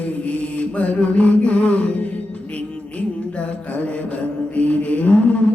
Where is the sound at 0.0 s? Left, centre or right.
Left.